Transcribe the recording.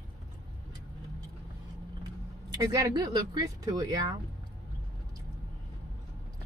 It's got a good little crisp to it, y'all.